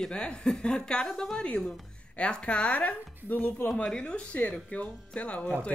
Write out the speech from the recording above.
Né? A cara do Amarillo. É a cara do lúpulo Amarillo e o cheiro, que eu, sei lá, eu tô